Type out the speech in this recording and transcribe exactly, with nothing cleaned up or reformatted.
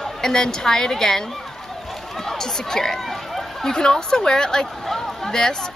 And then tie it again to secure it. You can also wear it like this.